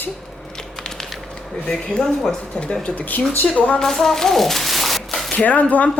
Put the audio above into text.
내 계산서가 있을 텐데 어쨌든 김치도 하나 사고 계란도 한.